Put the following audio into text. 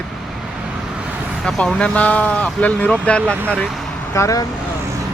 त्या पाहुण्यांना आपल्याला निरोप द्यायला लागणार आहे, कारण.